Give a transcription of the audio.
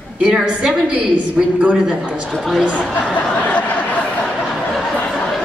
In our 70s, we'd go to that Guster place.